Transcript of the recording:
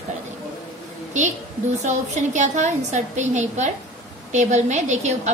कर देंगे। ठीक, दूसरा ऑप्शन क्या था, इंसर्ट पे यहीं पर टेबल में देखिए।